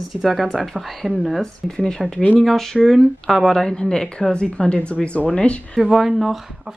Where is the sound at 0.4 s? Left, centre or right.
Centre.